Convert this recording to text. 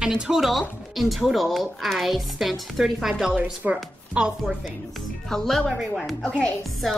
And in total, I spent $35 for all four things. Hello everyone. Okay, so